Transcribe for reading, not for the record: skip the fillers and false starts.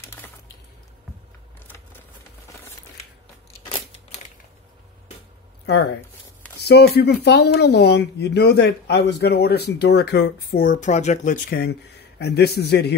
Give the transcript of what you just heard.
All right. So if you've been following along, you know that I was going to order some Duracoat for Project Lich King, and this is it here.